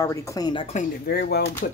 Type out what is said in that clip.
Already cleaned. I cleaned it very well and put